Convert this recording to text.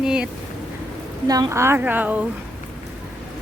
Init ng araw.